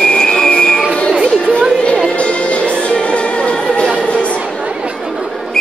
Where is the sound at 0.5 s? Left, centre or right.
Left.